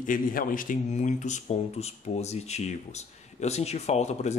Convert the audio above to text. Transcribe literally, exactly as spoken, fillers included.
Ele realmente tem muitos pontos positivos. Eu senti falta, por exemplo,